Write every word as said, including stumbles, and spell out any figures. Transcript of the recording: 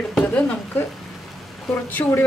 എടുത്തത് നമുക്ക് കുറച്ചുകൂടി.